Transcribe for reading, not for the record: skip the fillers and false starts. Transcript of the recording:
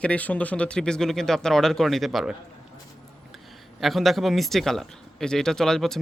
এই সুন্দর সুন্দর থ্রি পিসগুলো কিন্তু আপনারা অর্ডার করে নিতে পারবেন। এখন দেখাবো মিষ্টি কালার। এই যে এটা চলে আসবে হচ্ছে।